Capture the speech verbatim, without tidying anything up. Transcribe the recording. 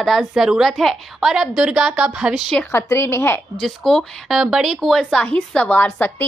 जरूरत है और अब दुर्गा का भविष्य खतरे में है, जिसको बड़े कुंवर सा ही संवार सकते।